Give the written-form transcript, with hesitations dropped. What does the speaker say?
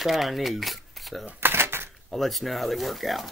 Trying these, so I'll let you know how they work out.